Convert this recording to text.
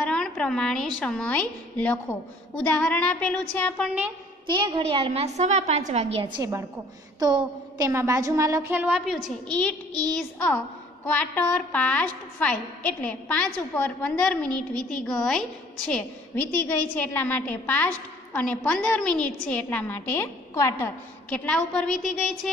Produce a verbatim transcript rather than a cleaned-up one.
પ્રમાણે સમય લખો. ઉદાહરણ આપેલું છે આપણને. તે ઘડિયાળમાં સવા પાંચ વાગ્યા છે બાળકો. તો તેમાં બાજુમાં લખેલું આપ્યું છે, "It is a quarter past five", એટલે પાંચ ઉપર પંદર મિનિટ વીતી ગઈ છે. વીતી ગઈ છે એટલા માટે પાસ્ટ અને પંદર મિનિટ છે એટલા માટે ક્વાર્ટર. કેટલા ઉપર વીતી ગઈ છે?